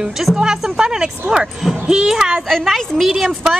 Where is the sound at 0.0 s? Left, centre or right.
Centre.